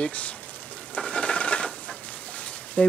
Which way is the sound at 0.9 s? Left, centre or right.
Left.